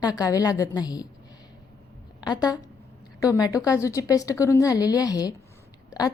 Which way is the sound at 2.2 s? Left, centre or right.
Centre.